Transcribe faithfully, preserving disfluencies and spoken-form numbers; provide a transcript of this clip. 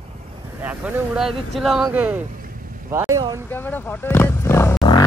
এখনই উড়াই দিচ্ছিল আমাকে ভাই, on camera photo হয়ে যাচ্ছিল।